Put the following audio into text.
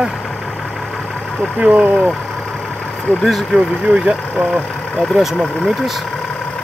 Το οποίο φροντίζει και οδηγεί ο Ανδρέας ο Μαυρομήτης.